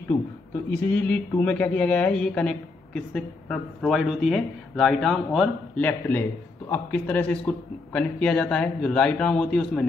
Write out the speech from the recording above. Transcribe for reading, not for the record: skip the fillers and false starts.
2। तो ECG lead 2 में क्या किया गया है, ये कनेक्ट किससे प्रोवाइड होती है, राइट आर्म और लेफ्ट लेग। तो अब किस तरह से इसको कनेक्ट किया जाता है, जो राइट आर्म होती है उसमें।